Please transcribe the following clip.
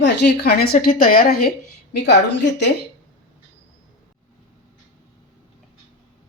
भाजी खाण्यासाठी तयार आहे. मी काढून घेते.